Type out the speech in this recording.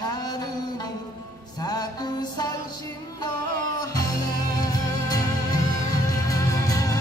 春に咲く三線の花。